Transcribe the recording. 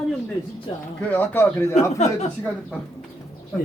없네 진짜. 그 아까 그러지 아플래도 시간이 없다.